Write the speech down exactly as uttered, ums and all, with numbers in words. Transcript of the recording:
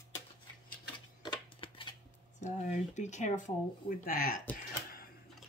So be careful with that.